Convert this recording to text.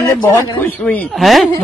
बहुत खुश हुई। है।